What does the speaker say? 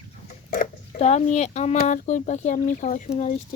তো আমি আমার কোয়েল পাখি আমি খাওয়াই সোনালি।